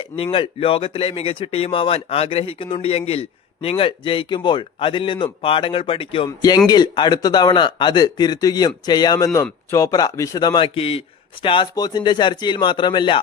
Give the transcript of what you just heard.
നിങ്ങൾ ലോകത്തിലെ മികച്ച ടീമാവാൻ ആഗ്രഹിക്കുന്നുണ്ട് എങ്കിൽ നിങ്ങൾ ജയിക്കുമ്പോൾ അതിൽ നിന്നും പാഠങ്ങൾ പഠിക്കും. എങ്കിൽ അടുത്ത തവണ അത് തിരുത്തുകയും ചെയ്യാമെന്നും ചോപ്ര വിശദമാക്കി. സ്റ്റാർ സ്പോർട്സിന്റെ ചർച്ചയിൽ മാത്രമല്ല,